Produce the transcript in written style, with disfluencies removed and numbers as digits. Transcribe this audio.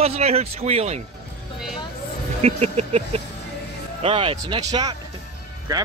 Was it I heard squealing? All right, so next shot. Grab.